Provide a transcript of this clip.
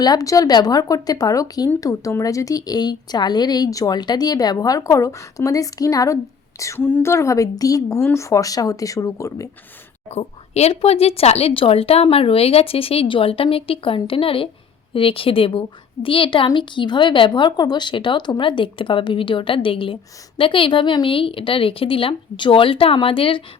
গোলাপ জল ব্যবহার করতে পারো, কিন্তু তোমরা যদি এই চালের এই জলটা দিয়ে ব্যবহার করো, তোমাদের স্কিন আরও সুন্দরভাবে দ্বিগুণ ফর্সা হতে শুরু করবে। দেখো, এরপর যে চালের জলটা আমার রয়ে গেছে, সেই জলটা আমি একটি কন্টেনারে রেখে দেব। দিয়ে এটা আমি কিভাবে ব্যবহার করব সেটাও তোমরা দেখতে পাবে ভিডিওটা দেখলে। দেখো, এইভাবে আমি এটা রেখে দিলাম। জলটা আমাদের।